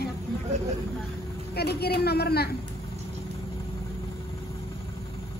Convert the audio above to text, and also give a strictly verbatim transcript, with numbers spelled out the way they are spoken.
Kayak dikirim nomorna.